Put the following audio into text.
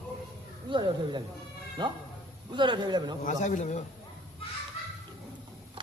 ဦးစော်တော့ထည့်ပေးလိုက်မယ်နော်ဦးစော်တော့ထည့်ပေးလိုက်မယ်နော် ငါဆိုင်ပြီလားမျိုး။